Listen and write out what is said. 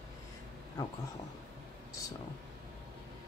alcohol. So.